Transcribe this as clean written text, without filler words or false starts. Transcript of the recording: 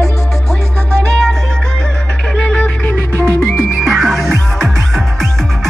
ମୋରେ ସପନେ ଆସିକରି।